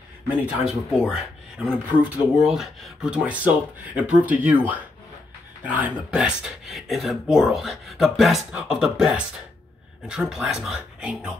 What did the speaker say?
Many times before. I'm gonna prove to the world, prove to myself, and prove to you that I am the best in the world. The best of the best. And Trent Plasma ain't no